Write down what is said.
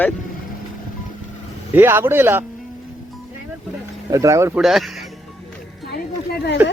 हे आगडे गेला ड्रायव्हर पुढे आहे. ड्रायव्हर.